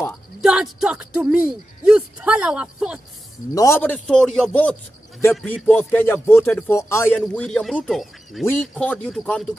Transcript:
Don't talk to me. You stole our votes. Nobody stole your votes. The people of Kenya voted for Iron William Ruto. We called you to come to